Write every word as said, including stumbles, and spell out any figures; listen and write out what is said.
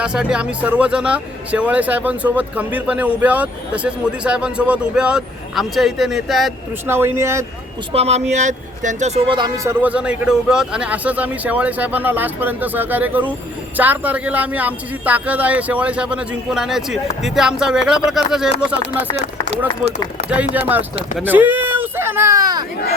त्यासाठी आम्ही सर्वजण शेवाळे साहेबांसोबत खंबीरपणे उभे आहोत, तसेच मोदी साहेबांसोबत उभे आहोत. आमच्या इथे नेते आहेत, कृष्णा वहिनी आहेत, पुष्पा मामी आहेत, त्यांच्यासोबत आम्ही सर्वजण इकडे उभे आहोत आणि असंच आम्ही शेवाळे साहेबांना लास्टपर्यंत सहकार्य करू. चार तारखेला आम्ही आमची जी ताकद आहे शेवाळे साहेबांना जिंकून आणण्याची, तिथे आमचा वेगळ्या प्रकारचा जल्लोष अजून असेल, एवढंच बोलतो. जय हिंद, जय महाराष्ट्र. शिवसेना.